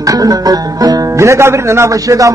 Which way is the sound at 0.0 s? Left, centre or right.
Right.